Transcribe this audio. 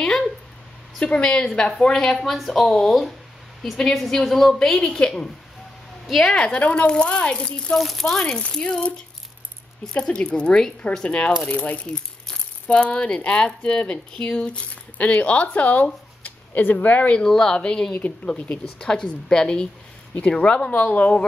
Superman is about 4.5 months old. He's been here since he was a little baby kitten. Yes, I don't know why, because he's so fun and cute. He's got such a great personality. Like, he's fun and active and cute. And he also is very loving, and you can, look, you can just touch his belly. You can rub him all over.